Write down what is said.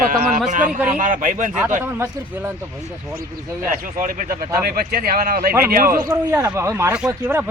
તો તમને મસ્કરી કરી. મારા ભાઈબંધ છે તો. આ તો તમને મસ્કરી પેલા તો ભાઈ તો સોડી પૂરી થઈ યાર. શું સોડી પડી? તમે પછી ક્યાંથી આવા નવા લઈને આવો? પણ હું શું કરું યાર, હવે મારે કોઈ કેવરા.